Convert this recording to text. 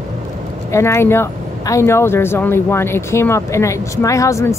And I know there's only one. It came up, and my husband